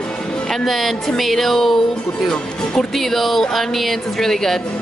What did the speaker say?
And then tomato, curtido, onions is really good.